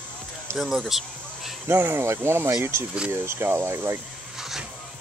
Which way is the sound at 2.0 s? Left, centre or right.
Right.